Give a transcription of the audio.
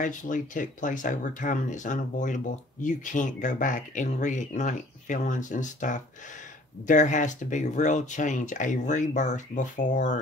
Gradually took place over time and it's unavoidable. You can't go back and reignite feelings and stuff. There has to be real change, a rebirth before.